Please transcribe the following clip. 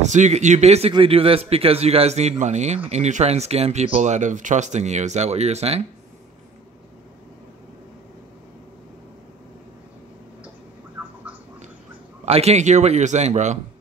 So you basically do this because you guys need money and you try and scam people out of trusting you. Is that what you're saying? I can't hear what you're saying, bro.